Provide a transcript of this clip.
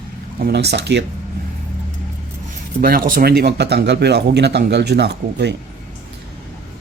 Amo nang sakit. Iba nga customer hindi magpatanggal, pero ako ginatanggal jud ako kay.